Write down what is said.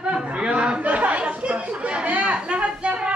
Lahat, lahat.